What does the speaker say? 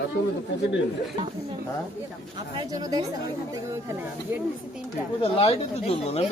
আসলে তো পকেটে। হ্যাঁ, আপনার জন্য দেখছেন ওইখান থেকে ওইখানে গেট দিছি তিনটা। লাইটে তো জ্বললো না।